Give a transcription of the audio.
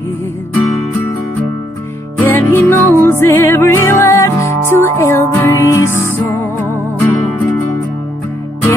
And he knows every word to every song.